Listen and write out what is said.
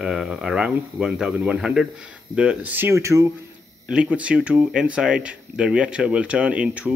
around 1100. The CO2, liquid CO2 inside the reactor will turn into